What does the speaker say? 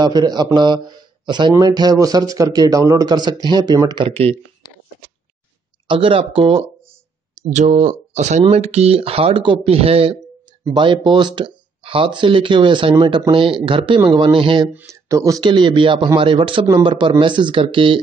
फिर अपना असाइनमेंट है वो सर्च करके डाउनलोड कर सकते हैं पेमेंट करके। अगर आपको जो असाइनमेंट की हार्ड कॉपी है बाय पोस्ट हाथ से लिखे हुए असाइनमेंट अपने घर पे मंगवाने हैं तो उसके लिए भी आप हमारे व्हाट्सएप नंबर पर मैसेज करके।